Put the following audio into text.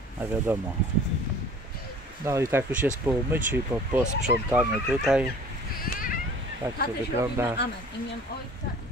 A wiadomo. No i tak już jest po umyciu i po posprzątaniu tutaj. Tak to wygląda. Amen. Imię Ojca.